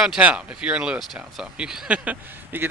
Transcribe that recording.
Downtown if you're in Lewistown. So you can.